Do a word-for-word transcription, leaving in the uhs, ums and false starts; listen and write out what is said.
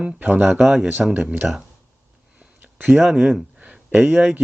변화가 예상됩니다. 귀하는 에이아이.